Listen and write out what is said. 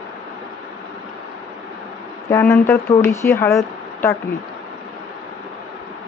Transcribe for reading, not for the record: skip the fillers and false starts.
त्यानंतर थोडीशी हळद टाकली.